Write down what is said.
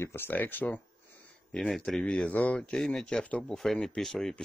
Προς τα έξω, είναι η τριβή εδώ και είναι και αυτό που φέρνει πίσω η.